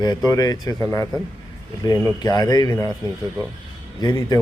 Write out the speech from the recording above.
વહેતો રહે છે સનાતન, એટલે એનો ક્યારેય વિનાશ નહીં થતો. જે રીતે.